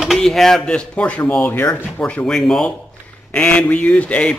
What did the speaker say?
We have this Porsche mold here, Porsche wing mold, and we used a